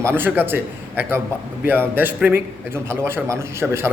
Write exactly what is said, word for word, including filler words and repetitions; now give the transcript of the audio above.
মানুষের কাছে একটা দেশপ্রেমিক, একজন ভালোবাসার মানুষ হিসাবে সারা।